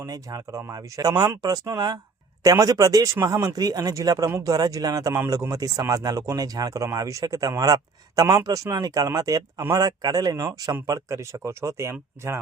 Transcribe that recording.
જાણ કરવામાં આવી છે. તમામ પ્રશ્નોના તેમજ પ્રદેશ મહામંત્રી અને જિલ્લા પ્રમુખ દ્વારા જિલ્લાના તમામ લઘુમતી સમાજના લોકોને જાણ કરવામાં આવી છે કે તમારા તમામ પ્રશ્નોના નિકાલ માટે અમારા કાર્યાલયનો સંપર્ક કરી શકો છો તેમ જણાવ્યું.